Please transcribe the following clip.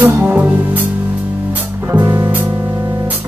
Home.